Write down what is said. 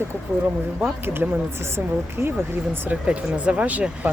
Я купую ромові бабки. Для мене це символ Києва, гривень 45 вона заважує.